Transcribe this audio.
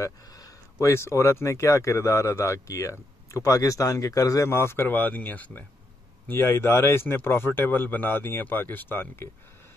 वो इस औरत ने क्या किरदार अदा किया? तो पाकिस्तान के कर्ज़े माफ़ करवा दिए इसने, या इदारे इसने प्रॉफिटेबल बना दिए हैं पाकिस्तान के।